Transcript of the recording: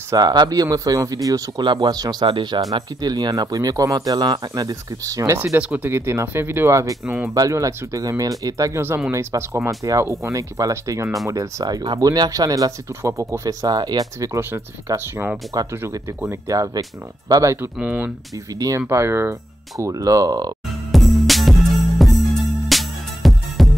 Sa. Pa bliye mwen fè yon videyo sou kolaborasyon sa deja. N ap kite lyen an nan premye kòmantè lan ak nan deskripsyon an. Mèsi dèske w te rete nan fen videyo a avèk nou. Ba l yon like si w te renmen l e tag yon zanmi w nan espas kòmantè a ou konnen ki pral achte yonn nan modèl sa yo. Abone ak chanèl la si toutfwa w poko fè sa e aktive klòch notifikasyon an pou w ka toujou rete konekte avèk nou. Babay tout moun, BVD Empire, cool love.